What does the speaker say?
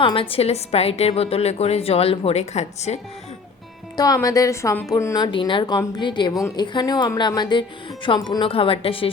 আমার ছেলে স্প্রাইটের বোতলে করে জল ভরে খাচ্ছে। তো আমাদের সম্পূর্ণ ডিনার কমপ্লিট এবং এখানেও আমরা আমাদের সম্পূর্ণ খাবারটা শেষ।